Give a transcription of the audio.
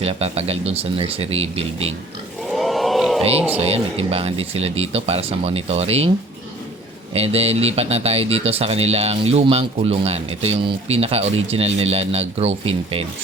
Sila tatagal dun sa nursery building. Okay, so yan, may timbangan din sila dito para sa monitoring. And then, lipat na tayo dito sa kanilang lumang kulungan. Ito yung pinaka-original nila na Growfin fence.